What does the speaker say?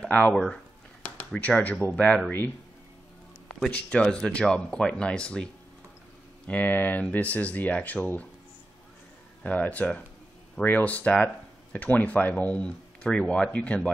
Hour rechargeable battery, which does the job quite nicely. And this is the actual, it's a Rheostat, a 25 ohm, 3 watt. You can buy